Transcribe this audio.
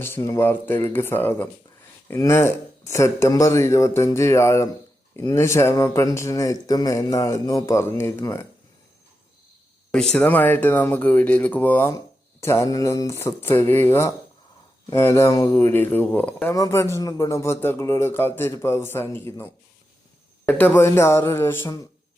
Pension വാർത്തയിലേക്ക് സ്വാഗതം. ഇന്ന് സെപ്റ്റംബർ 25 വ്യാഴം. ഇന്ന് ക്ഷേമ പെൻഷൻ എത്തും എന്നായിരുന്നു പറഞ്ഞിരുന്നത്. വിശദമായിട്ട് നമുക്ക് വീഡിയോയിലേക്ക് പോകാം. ചാനൽ ഒന്ന് സബ്സ്ക്രൈബ് ചെയ്യുക. നേരെ നമുക്ക് വീഡിയോയിലേക്ക് പോകാം. ക്ഷേമ പെൻഷൻ ഗുണഭോക്താക്കളുടെ കാത്തിരിപ്പ് അവസാനിക്കുന്നു. 8.6 ലക്ഷം.